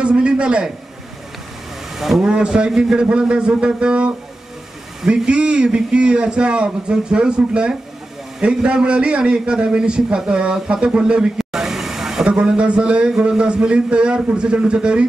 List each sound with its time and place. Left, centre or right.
0.0 s a man's voice: right
2.0 s speech: centre
2.2 s a man's voice: right
5.3 s a man's voice: right
5.6 s a man's voice: right
11.3 s vehicle: centre
12.3 s a man's voice: right